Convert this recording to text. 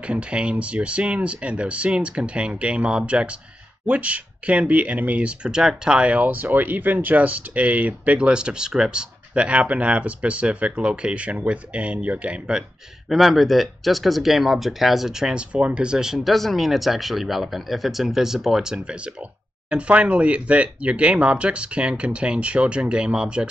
contains your scenes, and those scenes contain game objects, which can be enemies, projectiles, or even just a big list of scripts that happen to have a specific location within your game. But remember that just because a game object has a transform position doesn't mean it's actually relevant. If it's invisible, it's invisible. And finally, that your game objects can contain children game objects.